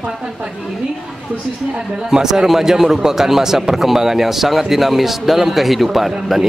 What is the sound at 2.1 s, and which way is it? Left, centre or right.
Speech, centre.